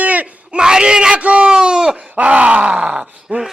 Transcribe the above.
મારી નાખું. આ.